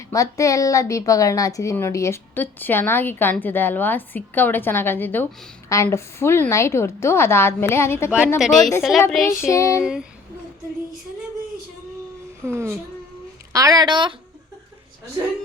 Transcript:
ಮತ್ತೆ ಎಲ್ಲ ದೀಪಗಳನ್ನ ಹಚ್ಚಿದ್ದೀನಿ ನೋಡಿ, ಎಷ್ಟು ಚೆನ್ನಾಗಿ ಕಾಣ್ತಿದೆ ಅಲ್ವಾ? ಸಿಕ್ಕಾಪಟ್ಟೆ ಚೆನ್ನಾಗಿ ಕಾಣ್ತಿದ್ದು. And full night ಹೊರ್ತು ಅದಾದಮೇಲೆ ಅನಿತಕ್ಕನ birthday celebration. ಆಡಾಡೋ.